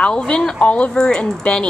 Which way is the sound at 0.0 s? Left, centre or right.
Centre.